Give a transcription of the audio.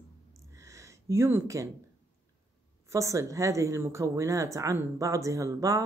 يمكن فصل هذه المكونات عن بعضها البعض.